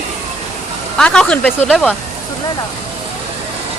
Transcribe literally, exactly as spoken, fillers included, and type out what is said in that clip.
ป้าเขาขึ้นไปสุดเลยบ่ สุดเลยเหรอ?